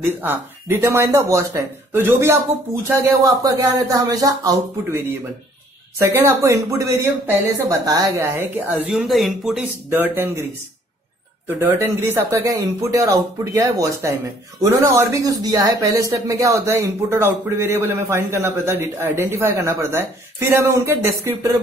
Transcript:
Determine the wash time. तो जो भी आपको पूछा गया वो आपका क्या रहता है हमेशा output variable. Second, आपको इनपुट वेरिएबल पहले से बताया गया है कि assume the input is dirt and grease. तो dirt and Greece आपका क्या इनपुट है और आउटपुट क्या है, वॉश टाइम है। उन्होंने और भी कुछ दिया है। पहले स्टेप में क्या होता है, इनपुट और आउटपुट वेरिएबल हमें फाइंड करना पड़ता है, आइडेंटिफाई करना पड़ता है, फिर हमें उनके डिस्क्रिप्टर।